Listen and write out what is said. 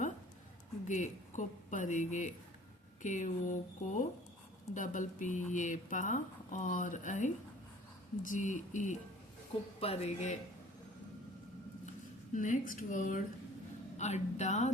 ಗೆ, ಕೊಪ್ಪರಿಗೆ. KO ಕೋ, PPA ಪ, RIGE, ಕೊಪ್ಪರಿಗೆ. Next word ಅಡ್ಡ.